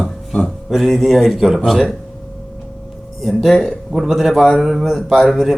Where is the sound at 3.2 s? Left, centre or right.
Centre.